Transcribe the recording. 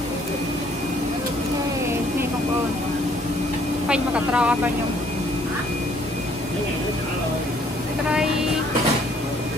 នេះបងប្អូនពេញមកកត្រអត់បងខ្ញុំត្រី។